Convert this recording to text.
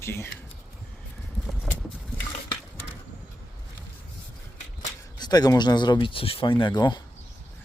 Z tego można zrobić coś fajnego.